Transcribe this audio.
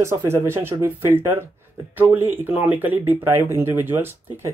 Of reservation should be filter truly economically deprived individuals, ठीक है।